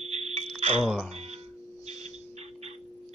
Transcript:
Oh.